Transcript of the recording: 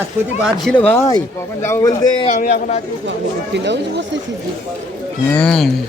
প্রতি বাদ ছিল ভাই। কখন যাবো বলতে আমি এখন আছি। হুম।